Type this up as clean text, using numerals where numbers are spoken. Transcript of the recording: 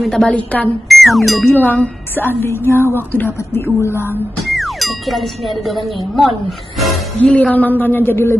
Minta balikan. Sambil bilang, seandainya waktu dapat diulang. Dikira di sini ada Doraemon. Giliran mantannya jadi lebih